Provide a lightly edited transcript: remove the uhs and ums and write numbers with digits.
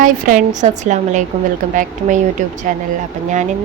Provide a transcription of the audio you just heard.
Hi friends, അസ്സലാമു അലൈക്കും. Welcome back to my YouTube channel. അപ്പം ഞാനിന്ന്